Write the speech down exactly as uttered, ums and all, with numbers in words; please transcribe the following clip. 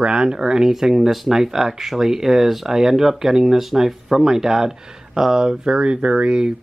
Brand or anything this knife actually is. I ended up getting this knife from my dad uh, very, very